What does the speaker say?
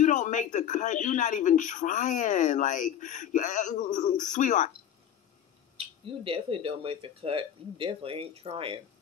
You don't make the cut, you're not even trying. Like, sweetheart. You definitely don't make the cut. You definitely ain't trying.